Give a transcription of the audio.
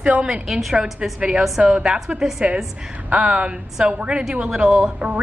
Film an intro to this video, so that's what this is. So we're gonna do a little